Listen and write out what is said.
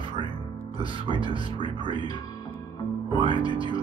The sweetest reprieve. Why did you